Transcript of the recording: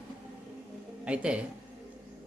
అయితే.